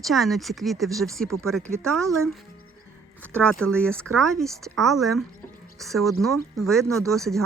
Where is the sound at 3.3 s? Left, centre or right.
Centre.